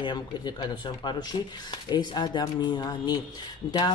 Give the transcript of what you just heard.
ამ ზეკანო სამყაროში ეს ადამიანი. და.